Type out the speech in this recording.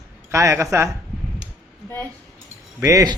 काय आहे, कसा? बेस्ट. बेस्ट.